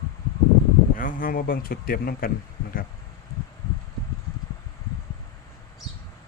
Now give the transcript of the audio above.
เอาเฮามาเบิ่งชุดเตรียมน้ำกันนะครับ